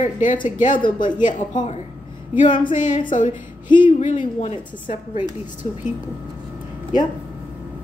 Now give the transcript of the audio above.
They're together, but yet apart. You know what I'm saying? So he really wanted to separate these two people. Yep.